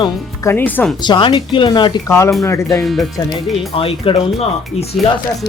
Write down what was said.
కనీసం చాణక్యుల నాటి కాలం నాటిదై ఉండొచ్చు అనేది ఇక్కడ ఉన్న ఈ శిలాశాసన.